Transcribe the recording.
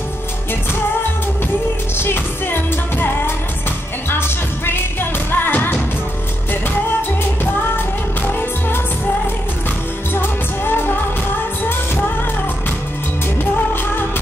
You're telling me she's in the past, and I should realize that everybody makes mistakes. Don't tear our hearts apart. You know how.